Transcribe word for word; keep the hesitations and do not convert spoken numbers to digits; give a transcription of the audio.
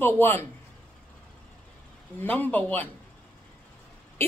One, number one.